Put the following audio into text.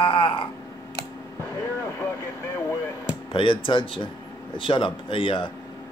You're a fucking nitwit. Pay attention. Shut up. Hey,